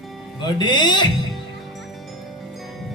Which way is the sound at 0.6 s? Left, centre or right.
Centre.